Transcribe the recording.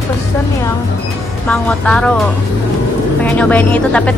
Pesen yang mango taro. Pengen nyobain itu tapi.